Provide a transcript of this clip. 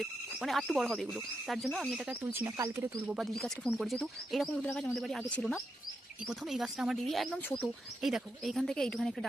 মানে আরেকটু বড় হবে এগুলো, তার জন্য আমি এটাকে আর তুলছি না, কালকেরে তুলবো বা দিদির কাছকে ফোন করে। যেহেতু এরকম উধলা গাছ আমাদের বাড়ি আগে ছিল না, এই প্রথম এই গাছটা আমার দিদি একদম ছোটো, এই দেখো এইখান থেকে এইটুখানি একটা।